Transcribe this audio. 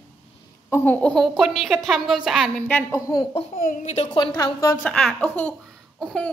โอ้โห โอ้โห คนนี้ก็ทำความสะอาดเหมือนกัน โอ้โห โอ้โห มีแต่คนทำความสะอาด โอ้โห โอ้โห